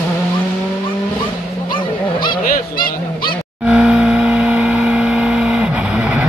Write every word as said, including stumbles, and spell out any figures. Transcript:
Preso, eh.